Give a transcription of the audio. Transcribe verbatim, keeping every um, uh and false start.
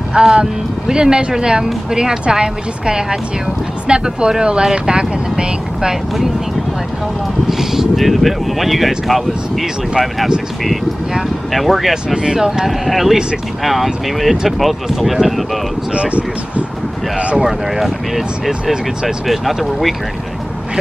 Um, we didn't measure them. We didn't have time. We just kind of had to snap a photo, let it back in the bank. But what do you think? Like, how long? Dude, the, bit, the one you guys caught was easily five and a half, six feet. Yeah. And we're guessing, I mean, so heavy. At least sixty pounds. I mean, it took both of us to lift yeah. it in the boat. So sixty is yeah. Somewhere in there, yeah. I mean, it's, it's, it's a good sized fish. Not that we're weak or anything.